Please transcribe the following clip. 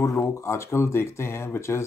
लोग आजकल देखते हैं, which is.